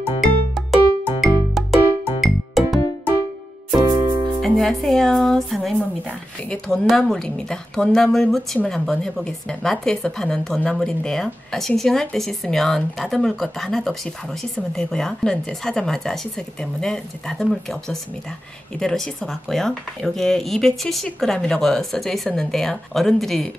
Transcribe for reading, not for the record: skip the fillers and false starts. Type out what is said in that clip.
안녕하세요, 상어이모입니다. 이게 돈나물입니다. 돈나물 무침을 한번 해보겠습니다. 마트에서 파는 돈나물인데요. 싱싱할 때 씻으면 따듬을 것도 하나도 없이 바로 씻으면 되고요. 저는 이제 사자마자 씻었기 때문에 이제 따듬을 게 없었습니다. 이대로 씻어봤고요. 이게 270g이라고 써져 있었는데요. 어른들이